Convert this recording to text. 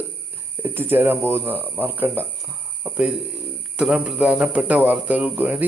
എത്തിച്ചേരാൻ പോകുന്നത്. മറക്കണ്ട. അപ്പോൾ ഇത്രയും പ്രധാനപ്പെട്ട വാർത്തകൾക്ക് വേണ്ടി.